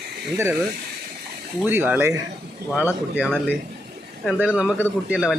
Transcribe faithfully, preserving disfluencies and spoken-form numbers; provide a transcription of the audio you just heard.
എന്തരത്? കൂരി വാളേ, വാളക്കുട്ടിയാണല്ലേ. എന്തായാലും നമുക്കത് കുട്ടിയല്ല.